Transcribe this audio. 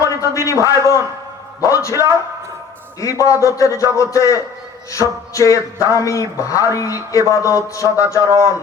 সম্মানিত দিনী ভাই বোন, বলছিলাম ইবাদতের জগতে সবচেয়ে দামি ভারী ইবাদত সদাচরণ।